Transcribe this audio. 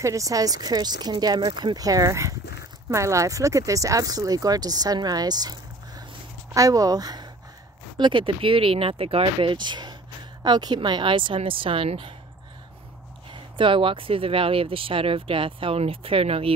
Criticize, curse, condemn, or compare my life. Look at this absolutely gorgeous sunrise. I will look at the beauty, not the garbage. I'll keep my eyes on the sun. Though I walk through the valley of the shadow of death, I will fear no evil.